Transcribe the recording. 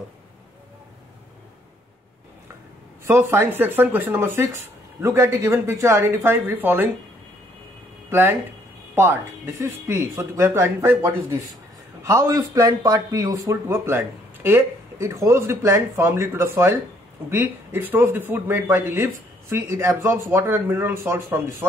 So science section, question number 6. Look at the given picture, identify the following plant part. This is P. So we have to identify what is this. How is plant part P useful to a plant? A. It holds the plant firmly to the soil. B. It stores the food made by the leaves. C. It absorbs water and mineral salts from the soil.